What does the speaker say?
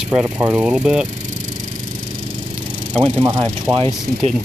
Spread apart a little bit. I went through my hive twice and didn't